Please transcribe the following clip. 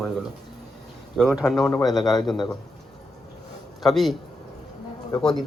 এগুলো যখন ঠান্ডা মান্ডা পড়ে। দেখো আরেকজন, দেখো, খাবি? যখন।